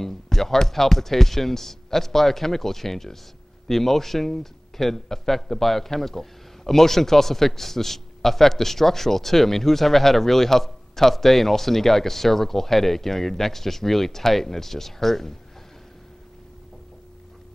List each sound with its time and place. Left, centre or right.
0.0 s a man's voice: centre